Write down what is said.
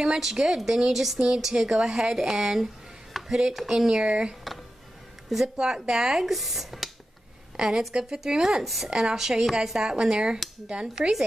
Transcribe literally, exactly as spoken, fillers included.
Pretty much good. Then you just need to go ahead and put it in your Ziploc bags, and it's good for three months. And I'll show you guys that when they're done freezing.